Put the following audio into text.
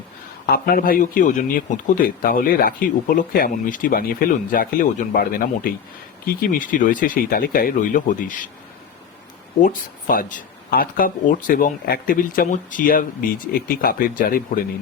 আপনার ভাইও কি ওজন নিয়ে খুঁতখুঁতে? তাহলে রাখি উপলক্ষে এমন মিষ্টি বানিয়ে ফেলুন যা খেলে ওজন বাড়বে না মোটেই। কি কি মিষ্টি রয়েছে সেই তালিকায় রইল হদিশ। ওটস ফাজ। আধ কাপ ওটস এবং 1 টেবিল চামচ চিয়া বীজ একটি কাপের জারে ভরে নিন।